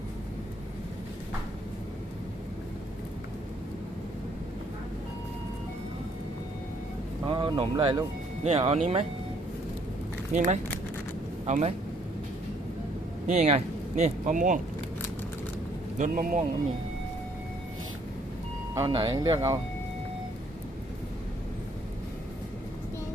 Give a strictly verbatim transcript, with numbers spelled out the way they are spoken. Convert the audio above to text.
อ๋อขนมอะไรลูก เนี่ยเอานี้ไหม นี่ไหม เอาไหม นี่ไง นี่มะม่วง รสมะม่วงก็มี เอาไหนเลือกเอา